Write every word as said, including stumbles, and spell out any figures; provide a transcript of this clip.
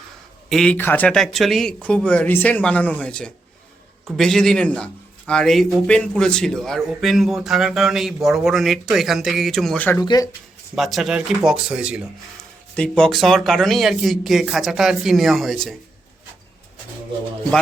এই খাঁচাটা অ্যাকচুয়ালি খুব রিসেন্ট বানানো হয়েছে, খুব বেশি দিনের না। আর এই ওপেন পুরো ছিল, আর ওপেন থাকার কারণে এই বড় বড় নেট তো এখান থেকে কিছু মশা ঢুকে বাচ্চাটা আর কি পক্স হয়েছিল। তো এই পক্স হওয়ার কারণেই আর কি কে খাঁচাটা আর কি নেওয়া হয়েছে।